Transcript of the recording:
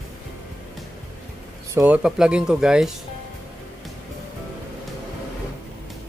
So, ipa-plug in ko guys.